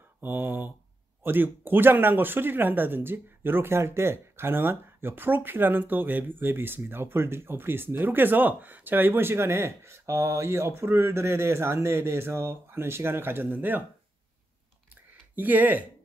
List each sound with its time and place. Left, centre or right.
0.2 s speech: right
15.3 s speech: right